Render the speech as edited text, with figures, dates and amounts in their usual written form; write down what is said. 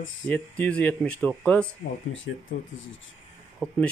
779 67 33. 60.